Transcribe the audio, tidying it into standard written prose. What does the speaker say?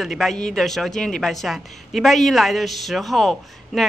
礼拜一的时候，今天礼拜三，礼拜一来的时候，那。